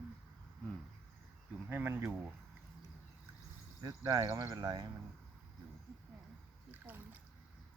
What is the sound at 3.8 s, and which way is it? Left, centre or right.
Speech, right.